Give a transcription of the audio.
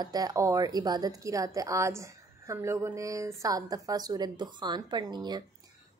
है और इबादत की रात है। आज हम लोगों ने 7 दफ़ा सूरत दुखान पढ़नी है।